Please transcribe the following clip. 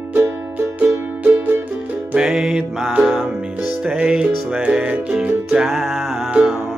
Made my mistakes, let you down.